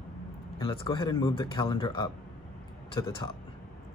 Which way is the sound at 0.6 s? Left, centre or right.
Centre.